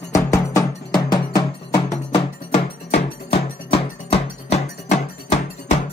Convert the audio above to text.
(no speech)